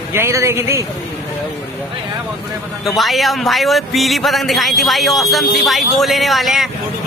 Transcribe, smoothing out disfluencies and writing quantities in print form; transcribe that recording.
यही तो देखी थी। तो भाई हम भाई वो पीली पतंग दिखाई थी भाई, औसम सी भाई, वो लेने वाले हैं।